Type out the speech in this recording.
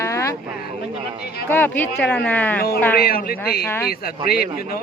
ก็พิจารณา No ฟังนะ คะ reality is a dream.